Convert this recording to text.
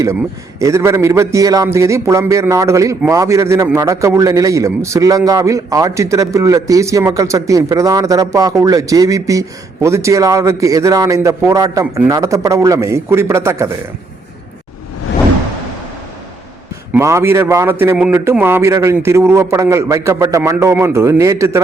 எதிர்வரும் 27ஆம் தேதி புலம்பெயர் நாடுகளில் மாவீரர் தினம் நடக்கவுள்ள நிலையிலும் ஸ்ரீலங்காவில் ஆட்சி தரப்பில் உள்ள தேசிய மக்கள் சக்தியின் பிரதான தரப்பாக உள்ள JVP பொதுச் செயலாளருக்கு எதிரான இந்த போராட்டம் நடத்தப்பட உள்ளமை குறிப்பிடத்தக்கது. மாவீரர் வாரத்தினை முன்னிட்டு மாவீரர்களின் திருவுருவப்படங்கள் வைக்கப்பட்ட மண்டபம் ஒன்று நேற்று.